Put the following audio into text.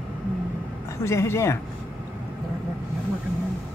Who's in? They're working here.